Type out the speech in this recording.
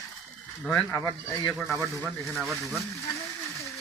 ধরেন, আবার ইয়ে করেন, আবার ঢুকান, এখানে আবার ঢুকান।